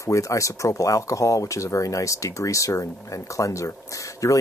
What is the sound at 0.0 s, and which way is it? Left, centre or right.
Speech, left.